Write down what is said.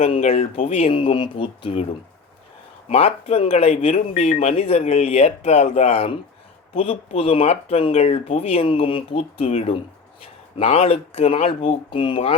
மாற்றங்கள் புவியெங்கும் பூத்துவிடும். மாற்றங்களை விரும்பி மனிதர்கள் ஏற்றால்தான் புது புது மாற்றங்கள் புவியெங்கும் பூத்துவிடும். நாளுக்கு நாள் பூக்கும்.